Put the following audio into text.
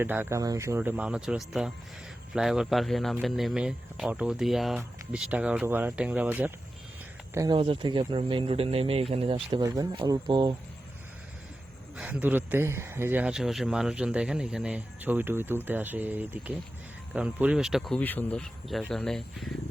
ঢাকা ময়মনসিংহ রোডে মাওনা চৌরাস্তা ফ্লাইওভার পার হয়ে নামবেন, নেমে অটো দিয়া 20 টাকা অটো ভাড়া ট্যাংরা বাজার। ট্যাংরা বাজার থেকে আপনার মেইন রোডে নেমে এখানে আসতে পারবেন অল্প দূরত্বে। এই যে আশেপাশে মানুষজন দেখেন, এখানে ছবি টবি তুলতে আসে এইদিকে, কারণ পরিবেশটা খুবই সুন্দর, যার কারণে।